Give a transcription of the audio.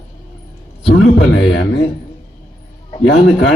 ಸುಳ್ಳು ಪನೆ ಯಾನು ಯಾನು.